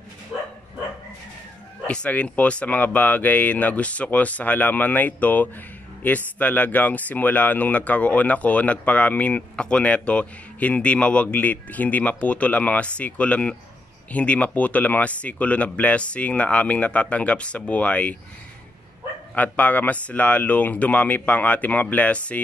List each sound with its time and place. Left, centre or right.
1.9 s speech: centre
19.3 s speech: left